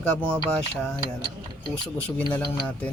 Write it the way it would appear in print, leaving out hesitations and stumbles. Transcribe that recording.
Pagka bumaba siya, ayan, usog-usugin na lang natin.